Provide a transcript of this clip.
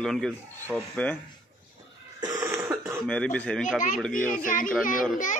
Salon के shop पे। मेरी भी सेविंग काफ़ी बढ़ गई है, सेविंग करानी है और।